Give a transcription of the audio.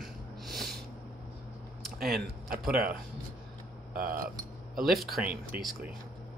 And I put a lift crane, basically.